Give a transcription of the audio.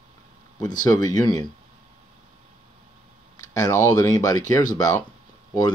with the Soviet Union. And all that anybody cares about, or